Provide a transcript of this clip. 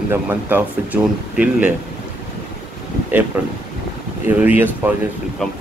In the month of June till April. Every year foreigners will come.